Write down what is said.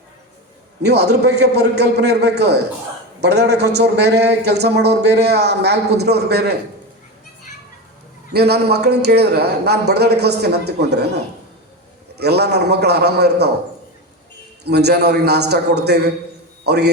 ನೀವು ಅದ್ರ ಬಗ್ಗೆ ಪರಿಕಲ್ಪನೆ ಇರಬೇಕು. ಬಡ್ದಾಡಕ್ಕೆ ಹಚ್ಚೋರು ಬೇರೆ, ಕೆಲಸ ಮಾಡೋರು ಬೇರೆ, ಆ ಮ್ಯಾಲೆ ಕುಂದ್ರೋರು ಬೇರೆ. ನೀವು ನನ್ನ ಮಕ್ಕಳನ್ನ ಕೇಳಿದ್ರೆ ನಾನು ಬಡ್ದಾಡಕ್ಕೆ ಹಚ್ತೀನಿ ಅಂತಿಕೊಂಡ್ರೇನು? ಎಲ್ಲ ನನ್ನ ಮಕ್ಕಳು ಆರಾಮ ಇರ್ತಾವೆ. ಮುಂಜಾನೆ ಅವ್ರಿಗೆ ನಾಷ್ಟ ಕೊಡ್ತೇವೆ, ಅವ್ರಿಗೆ.